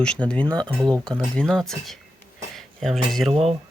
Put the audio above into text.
Ключ на 12, головка на 12. Я вже зірвав.